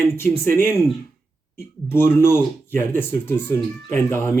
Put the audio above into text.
Kimsenin burnu yerde sürtünsün. Ben de amin.